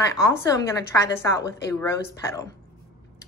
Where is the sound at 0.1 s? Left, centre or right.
Centre.